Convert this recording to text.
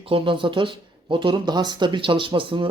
Kondansatör motorun daha stabil çalışmasını